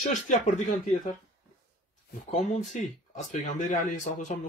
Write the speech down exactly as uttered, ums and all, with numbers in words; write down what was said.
Çështja për dikën tjetër? Nuk ka mundësi. As pejgamberi alayhi salatu wasallam.